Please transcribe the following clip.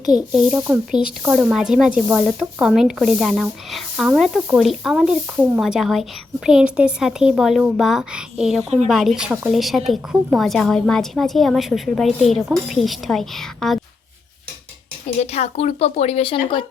কে এইরকম ফিস্ট করো মাঝে মাঝে বলো তো, কমেন্ট করে জানাও। আমরা তো করি, আমাদের খুব মজা হয়। ফ্রেন্ডসদের সাথেই বলো বা এরকম বাড়ির সকলের সাথে খুব মজা হয়। মাঝে মাঝেই আমার শ্বশুরবাড়িতে এরকম ফিস্ট হয়। এই যে ঠাকুরপো পরিবেশন।